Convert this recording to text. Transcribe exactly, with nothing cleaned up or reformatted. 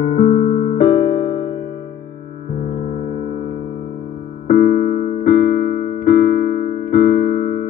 (no speech)